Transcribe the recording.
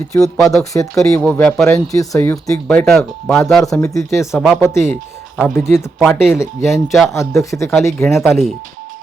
मिरची उत्पादक शेतकरी व व्यापाऱ्यांची संयुक्तिक बैठक बाजार समितीचे सभापती अभिजित पाटील यांच्या अध्यक्षतेखाली घेण्यात आली.